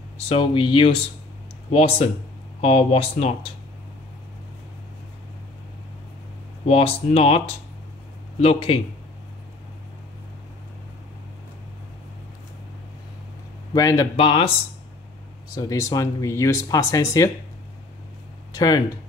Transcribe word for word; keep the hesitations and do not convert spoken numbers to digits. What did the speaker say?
So we use wasn't or was not. Was not looking. When the bus, so this one we use past tense here, turned.